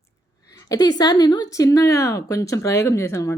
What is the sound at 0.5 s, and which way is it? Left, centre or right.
A woman's voice, centre.